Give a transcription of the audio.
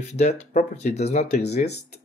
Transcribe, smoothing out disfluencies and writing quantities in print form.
If that property does not exist,